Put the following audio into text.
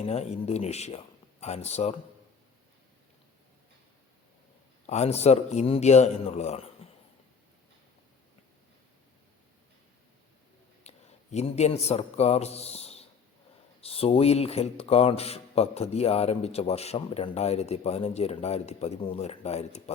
Indonesia. Answer India എന്നുള്ളതാണ്. Indian സർക്കാർ soil health card പദ്ധതി ആരംഭിച്ച വർഷം 2015, 2013, 2010.